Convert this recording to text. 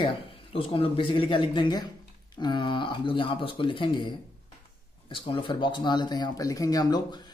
तो उसको हम लोग बेसिकली क्या लिख देंगे, हम लोग यहाँ पे उसको लिखेंगे, इसको हम लोग फिर बॉक्स बना लेते हैं। यहाँ पे लिखेंगे हम लोग।